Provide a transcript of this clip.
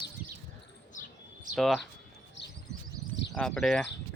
તો આપણે.